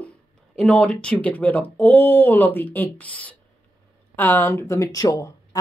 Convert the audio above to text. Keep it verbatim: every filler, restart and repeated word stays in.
in order to get rid of all of the eggs and the mature.